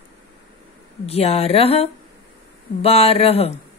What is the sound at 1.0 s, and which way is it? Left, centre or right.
A woman's voice, left.